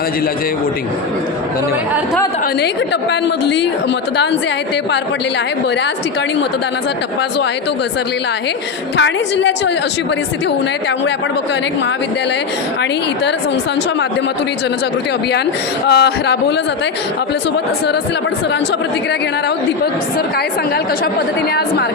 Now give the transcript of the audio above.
जिल्ह्याचे वोटिंग. धन्यवाद. अर्थात अनेक टप्प्यांमधली मतदान जे आहे ते पार पडलेलं आहे. बऱ्याच ठिकाणी मतदानाचा टप्पा जो आहे तो घसरलेला आहे. ठाणे जिल्ह्याची अशी परिस्थिती होऊ नये, त्यामुळे आपण बघतो अनेक महाविद्यालय आणि इतर संस्थांच्या माध्यमातून ही जनजागृती अभियान राबवलं जात आहे. आपल्यासोबत सर असतील, आपण सरांच्या प्रतिक्रिया घेणार आहोत. दीपक सर, काय सांगाल, कशा पद्धतीने आज मार्ग